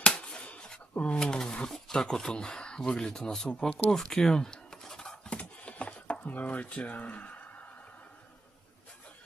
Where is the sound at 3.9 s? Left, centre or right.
Centre.